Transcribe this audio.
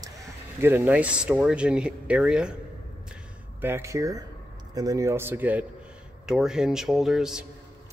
You get a nice storage area back here, and then you also get door hinge holders.